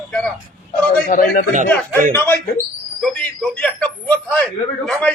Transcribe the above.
যদি একটা ভুয়ো থাকে নামাই।